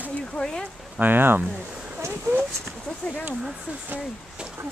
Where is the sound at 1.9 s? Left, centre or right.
Right.